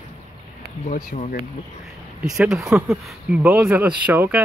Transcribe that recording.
बहुत शौक है इनको। इसे तो बहुत ज़्यादा शौक है।